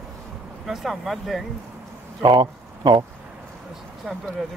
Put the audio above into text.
Med samma längd. Ja, ja. Sen började